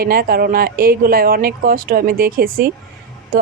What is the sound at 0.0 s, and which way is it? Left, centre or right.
A woman's voice, right.